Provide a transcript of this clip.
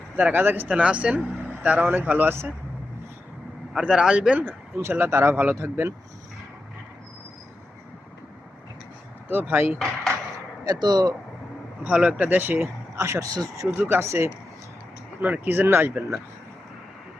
যারা কাজাকিস্তানে আছেন তারা অনেক ভালো আছে, আর যারা আসবেন ইনশাল্লাহ তারা ভালো থাকবেন। তো ভাই, এত ভালো একটা দেশে আসার সুযোগ আছে, আপনারা কি জন্য আসবেন না?